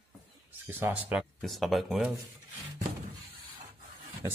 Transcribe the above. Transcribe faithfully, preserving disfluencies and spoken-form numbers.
Essas aqui são as placas que eles trabalham com elas.